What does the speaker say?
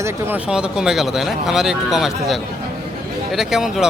একটু মানে সম্ভবত কমে গেল, তাই না? খামারে একটু কম আসতেছে এখন। এটা কেমন জোড়া?